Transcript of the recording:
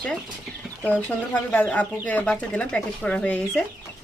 তো সুন্দরভাবে আপুকে বাচ্চা দিলাম, প্যাকেট করা হয়ে গেছে।